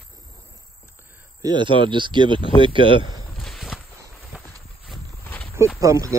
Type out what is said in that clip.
Yeah, I thought I'd just give a quick pumpkin.